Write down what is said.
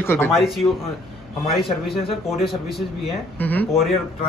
हमारी services sir courier services भी हैं, कोरियर।